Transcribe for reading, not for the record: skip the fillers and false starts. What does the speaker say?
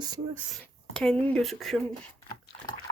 Mısınız? Kendim gözüküyorum.